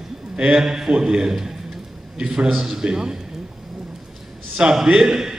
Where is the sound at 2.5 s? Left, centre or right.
Centre.